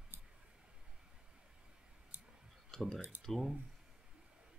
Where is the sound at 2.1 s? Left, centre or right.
Right.